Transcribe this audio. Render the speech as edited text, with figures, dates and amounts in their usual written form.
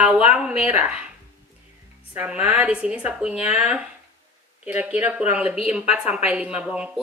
Bawang merah. Sama di sini saya punya kira-kira kurang lebih 4-5 bawang.